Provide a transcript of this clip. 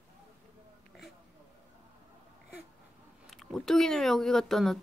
오뚜기는 왜 여기 갖다 놨?